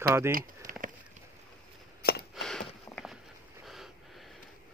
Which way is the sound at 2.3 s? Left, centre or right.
Centre.